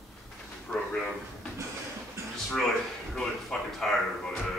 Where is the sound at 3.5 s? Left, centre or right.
Centre.